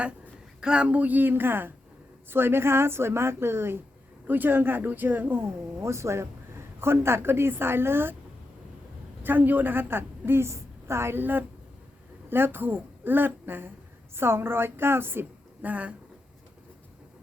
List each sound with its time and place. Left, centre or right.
0.6 s a woman's voice: right
4.3 s speech: right
5.8 s a woman's voice: right
9.2 s a woman's voice: right
15.6 s speech: right